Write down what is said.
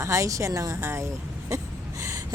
Hi siya ng hi.